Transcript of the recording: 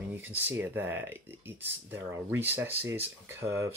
You can see it there. There are recesses and curves.